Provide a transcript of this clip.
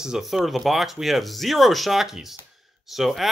This is a third of the box. We have 0 Shockies. So